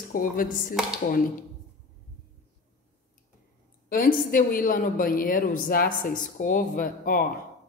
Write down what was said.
Escova de silicone. Antes de eu ir lá no banheiro usar essa escova, ó,